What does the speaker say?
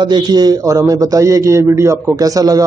देखिए और हमें बताइए कि ये वीडियो आपको कैसा लगा।